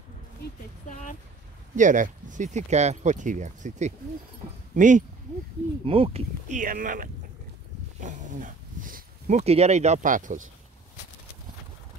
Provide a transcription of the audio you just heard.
Itt egy szár. Gyere, Szitike, hogy hívják, Sziti? Mi? Muki. Muki. Ilyen neve. Muki, gyere ide apádhoz.